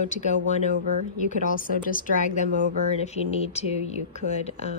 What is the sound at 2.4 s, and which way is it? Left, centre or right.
Speech, right.